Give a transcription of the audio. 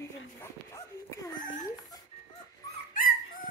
Hey guys.